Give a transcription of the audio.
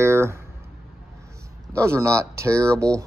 Those are not terrible.